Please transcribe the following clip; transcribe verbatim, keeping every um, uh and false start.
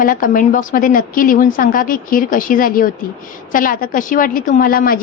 मला कमेंट बॉक्समध्ये नक्की लिहून सांगा की खीर कशी झाली होती. चला आता कशी वाटली तुम्हाला माझी?